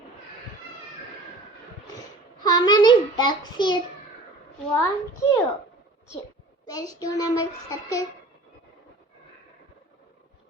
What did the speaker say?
How many ducks here? 1, 2, 2. Where is 2 number circle?